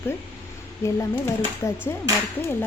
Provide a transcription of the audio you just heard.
இது எல்லாமே வறுத்தாச்சு. வறுத்து எல்லா.